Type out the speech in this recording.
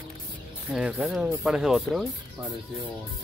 Parece otra, güey. Parece otra.